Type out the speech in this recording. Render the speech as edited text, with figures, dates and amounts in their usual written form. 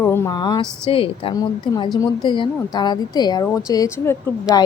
ওর মা আসছে, তার মধ্যে মাঝে মধ্যে যেন তাড়া দিতে, আর ও চেয়েছিল একটু।